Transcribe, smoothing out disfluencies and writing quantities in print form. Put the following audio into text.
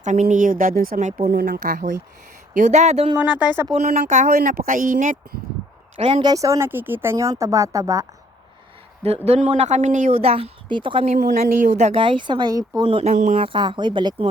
Kami ni Yuda dun sa may puno ng kahoy. Yuda, doon muna tayo sa puno ng kahoy. Napakainit. Ayan guys, oh, nakikita nyo ang taba-taba. Doon muna kami ni Yuda. Dito kami muna ni Yuda guys, sa may puno ng mga kahoy. Balik muna.